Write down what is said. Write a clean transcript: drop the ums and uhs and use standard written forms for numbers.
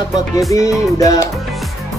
Buat Gaby udah.